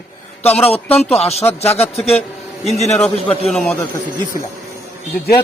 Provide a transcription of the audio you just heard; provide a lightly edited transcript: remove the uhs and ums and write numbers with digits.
তো আমরা অত্যন্ত আশার জায়গা থেকে ইঞ্জিনিয়ার অফিস বা টিএনও মহোদয়ের কাছে গিয়েছিলাম যে।